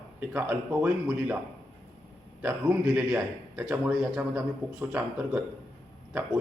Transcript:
एका अल्पवयीन मुलीला त्या रूम दिलेली आहे. त्याच्यामुळे याच्यामध्ये आम्ही पोक्सोच्या अंतर्गत त्या.